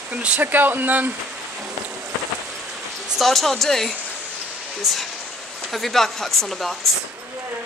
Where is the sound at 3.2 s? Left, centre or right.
Centre.